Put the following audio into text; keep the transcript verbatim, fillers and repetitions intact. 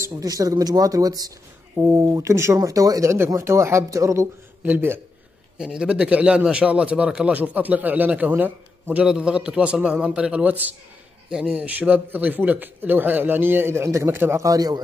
وتشترك بمجموعات الواتس وتنشر محتوى إذا عندك محتوى حاب تعرضه للبيع. يعني إذا بدك إعلان ما شاء الله تبارك الله، شوف أطلق إعلانك هنا، مجرد الضغط تتواصل معهم عن طريق الواتس، يعني الشباب يضيفوا لك لوحة إعلانية إذا عندك مكتب عقاري أو.